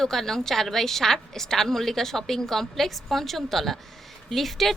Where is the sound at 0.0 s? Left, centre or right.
Centre.